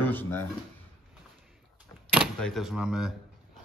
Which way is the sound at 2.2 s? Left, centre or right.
Centre.